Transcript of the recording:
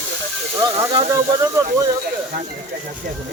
આગા આગા ઉભા રહો તો.